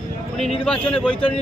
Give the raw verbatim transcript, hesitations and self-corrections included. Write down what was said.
উনি নির্বাচনে বৈতরণী।